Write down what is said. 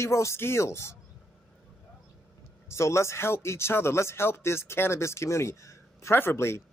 Zero skills. So let's help each other. Let's help this cannabis community. Preferably,